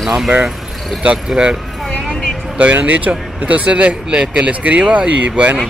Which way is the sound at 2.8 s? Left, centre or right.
Right.